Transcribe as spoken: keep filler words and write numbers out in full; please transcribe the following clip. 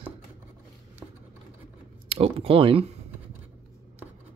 Oh, coin.